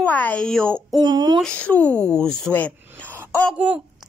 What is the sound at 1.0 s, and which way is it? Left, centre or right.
Speech, right.